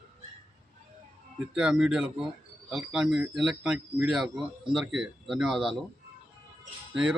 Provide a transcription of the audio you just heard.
నిత్య మీడియాలకు, ఎలక్ట్రానిక్ మీడియాకు అందరికీ ధన్యవాదాలు. నేను.